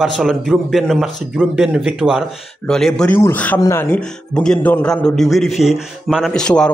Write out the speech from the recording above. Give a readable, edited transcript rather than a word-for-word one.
Barcelone 6 match, 6 victoire, loolee bëriwul. Xam naa ni bu ngeen doon rando di vérifier maanaam histoire.